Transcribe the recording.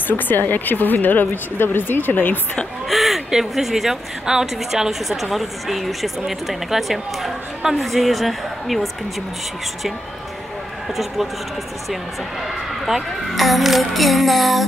Instrukcja, jak się powinno robić dobre zdjęcie na Insta. Jakby ktoś wiedział. A oczywiście Aluś już zaczął marudzić i już jest u mnie tutaj na klacie. Mam nadzieję, że miło spędzimy dzisiejszy dzień. Chociaż było troszeczkę stresujące. Tak? I'm looking out.